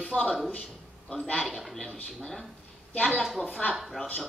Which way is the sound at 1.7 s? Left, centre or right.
Centre.